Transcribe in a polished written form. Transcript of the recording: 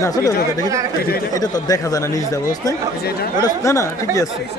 না, ছোট দেখি, এটা তো দেখা যায় না নিচ দেওয়া অবস্থায়। ওটা না না ঠিকই আছে।